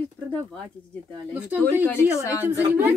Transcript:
Продавать эти детали. Ну, в том-то и дело, этим занимается.